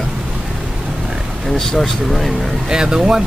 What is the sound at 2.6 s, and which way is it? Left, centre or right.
Speech, centre.